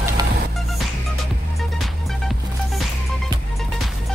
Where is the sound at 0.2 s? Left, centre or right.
Centre.